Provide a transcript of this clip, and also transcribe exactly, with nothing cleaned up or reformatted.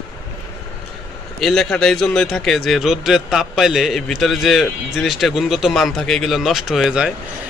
এই লেখাটা এই জন্যই থাকে যে রোদ্রের তাপ পাইলে এই ভিতরে যে জিনিসটা গুণগত মান থাকে এগুলো নষ্ট হয়ে যায়।